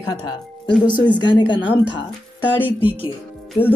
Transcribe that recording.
था। दोस्तों इस गाने का नाम था ताड़ी पी के।